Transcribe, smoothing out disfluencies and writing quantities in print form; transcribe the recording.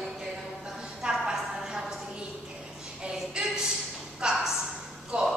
Liikkeitä, mutta täältä päästään helposti liikkeelle. Eli 1, 2, 3.